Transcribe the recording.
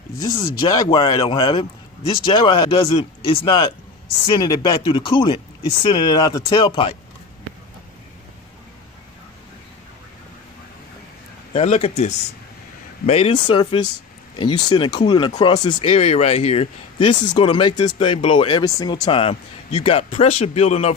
This is a Jaguar, I don't have it. This Jaguar doesn't, it's not sending it back through the coolant. It's sending it out the tailpipe. Now look at this. Made in surface, and you sending coolant across this area right here. This is going to make this thing blow every single time. You got pressure building up.